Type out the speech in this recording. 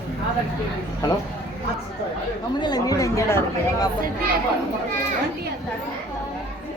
Hello. கமுதியில் வீடு எங்கேடா இருக்கு? உங்க அப்பா.